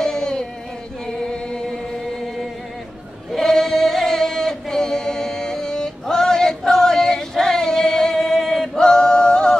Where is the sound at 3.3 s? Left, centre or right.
Centre.